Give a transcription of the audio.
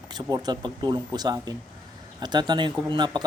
Suporta at pagtulong po sa akin. At tatanungin ko pong napaka